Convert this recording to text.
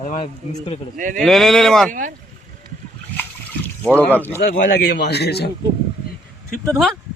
Miss করে ফেলেছে। লে লে লে লে, মার। বড় কাতলা। ভয় লাগে মাছ। ছিপটা ধর।